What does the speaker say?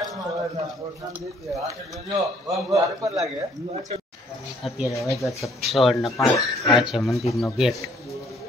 અત્યારે વાગ્યા છે સવારના 5. આ છે મંદિરનો ગેટ.